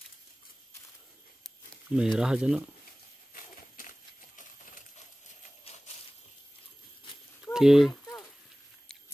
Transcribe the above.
Merah aja no. Oke.